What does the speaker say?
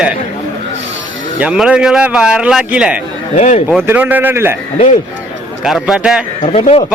ഞമ്മള് നിങ്ങളെ വൈറലാക്കിയില്ലേ? പോത്തിനുണ്ടല്ലേ കറുപ്പേട്ടെ. കറുപ്പേട്ടോ.